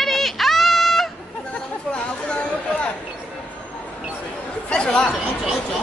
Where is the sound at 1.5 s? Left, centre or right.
Left.